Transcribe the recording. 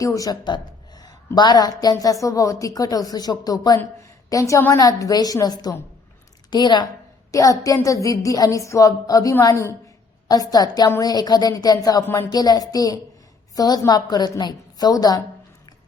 होऊ शकतात. 12. त्यांचा स्वभाव तिखट असू शकतो, पण त्यांच्या मनात द्वेष नसतो. 13. ते अत्यंत जिद्दी आणि अभिमानी असतात, त्यामुळे एखाद्याने त्यांचा अपमान केल्यास ते सहज माफ करत नाहीत. 14.